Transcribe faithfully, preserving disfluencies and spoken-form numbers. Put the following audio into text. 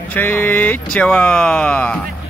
Chei chewa.